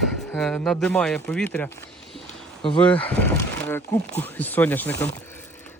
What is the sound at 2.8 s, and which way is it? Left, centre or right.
Speech, centre.